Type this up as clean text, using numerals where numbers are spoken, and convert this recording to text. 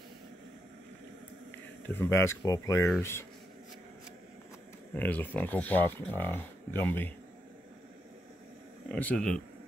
Different basketball players. There's a Funko Pop Gumby. This is the